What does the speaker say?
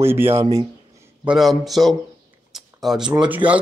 Way beyond me. But I just want to let you guys